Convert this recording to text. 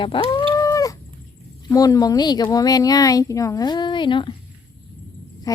ป้า มุนหมองนี่กับโมแม่นง่ายพี่น้องเอ้ยเนาะ